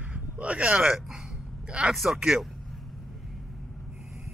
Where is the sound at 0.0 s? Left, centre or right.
Right.